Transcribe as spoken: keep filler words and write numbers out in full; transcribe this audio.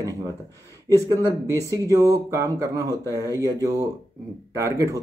नहीं होता। इसके अंदर बेसिक जो काम करना होता है या जो टारगेट होता।